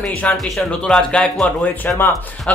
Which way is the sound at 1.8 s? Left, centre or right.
Left.